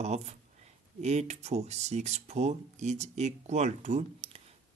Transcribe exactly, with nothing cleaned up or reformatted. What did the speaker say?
Of eight four six four is equal to.